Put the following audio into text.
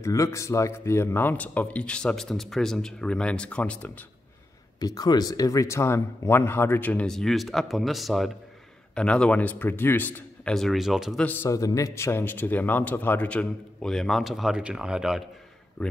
It looks like the amount of each substance present remains constant, because every time one hydrogen is used up on this side, another one is produced as a result of this, so the net change to the amount of hydrogen or the amount of hydrogen iodide remains.